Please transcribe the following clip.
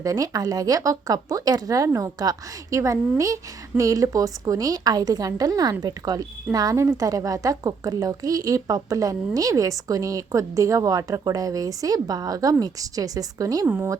అలాగే ఒక కప్పు ఎర్ర నూక, ఇవన్నీ నీళ్లు పోసుకుని 5 గంటలు నానబెట్టుకోవాలి. నానిన తర్వాత కుక్కర్లోకి ఈ పప్పులన్నీ వేసుకుని కొద్దిగా వాటర్ కూడా వేసి బాగా మిక్స్ చేసేసుకుని మూత.